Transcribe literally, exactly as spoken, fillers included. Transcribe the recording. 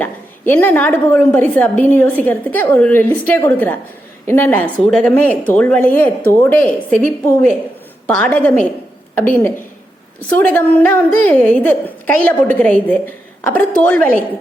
என்ன நாடு புகழும் பரிசு அப்படின்னு யோசிக்கிறதுக்கு ஒரு லிஸ்டே கொடுக்குறார். என்னென்ன? சூடகமே, தோல்வளையே, தோடே, செவிப்பூவே, பாடகமே அப்படின்னு. சூடகம்னா வந்து இது கையில போட்டுக்கிற இது. அப்புறம் தோல்வளை.